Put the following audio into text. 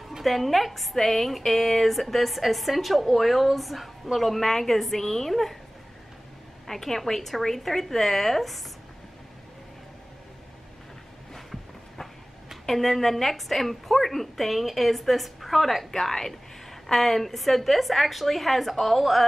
The next thing is this essential oils little magazine. I can't wait to read through this. And then the next important thing is this product guide. So this actually has all